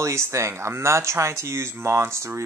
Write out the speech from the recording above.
These things. I'm not trying to use Monstery.